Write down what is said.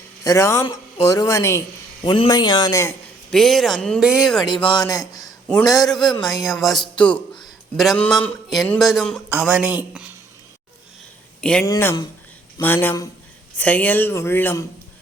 ராம் ஒருவனே உண்மையான பேரன்பே வடிவான உணர்வு மய வஸ்து பிரம்மம் என்பதும் அவனே. எண்ணம், மனம், செயல், உள்ளம்.